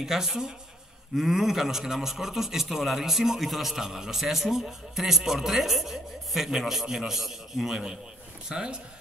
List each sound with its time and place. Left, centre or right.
0.0 s a man's voice: centre